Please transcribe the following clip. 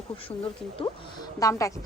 খুব সুন্দর কিন্তু দামটা একই।